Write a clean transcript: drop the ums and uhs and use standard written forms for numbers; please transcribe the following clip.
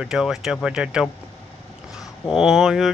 Oh,